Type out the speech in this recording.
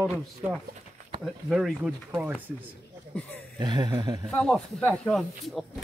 Lot of stuff at very good prices. Fell off the back on.